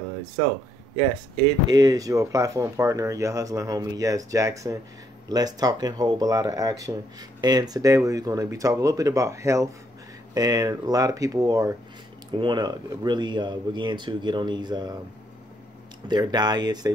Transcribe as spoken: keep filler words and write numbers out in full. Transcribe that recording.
So, yes, it is your platform partner, your hustling homie, yes, Jackson. Let's talk and whole a lot of action. And today we're going to be talking a little bit about health. And a lot of people are want to really uh, begin to get on these um, their diets. They